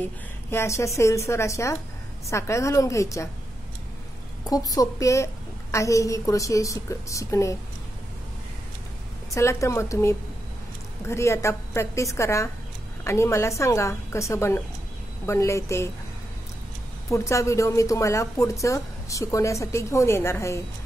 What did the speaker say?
हे अशा सैलसर अशा साखळ्या घालून घ्यायच्या. खूप सोपे आहे ही क्रोशे शिकणे. चला तर मग तुम्ही घरी आता प्रॅक्टिस करा आणि मला सांगा कसं बनले ते. पुढचा व्हिडिओ मी तुम्हाला पुढचं शिकवण्यासाठी घेऊन येणार आहे.